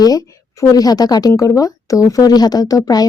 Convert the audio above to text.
ফরি হাতা কাটিং করব। তো ফরি হাতা তো প্রায়।